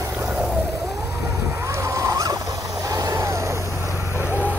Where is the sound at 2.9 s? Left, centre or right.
Right.